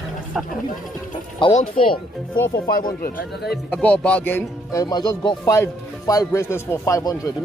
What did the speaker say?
I want four. Four for 500. I got a bargain. I just got five bracelets for 500.